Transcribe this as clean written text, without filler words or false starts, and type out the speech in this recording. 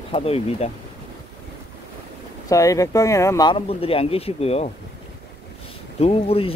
파도입니다. 자, 이 백당에는 많은 분들이 안 계시고요. 두 분이.